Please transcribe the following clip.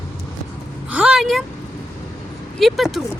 Ганя і Петру.